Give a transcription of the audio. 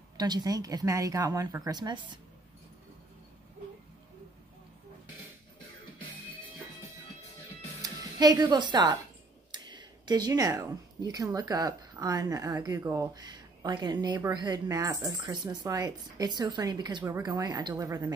Don't you think, if Maddie got one for Christmas? Hey Google, stop. Did you know you can look up on Google like a neighborhood map of Christmas lights? It's so funny because where we're going, I deliver the mail.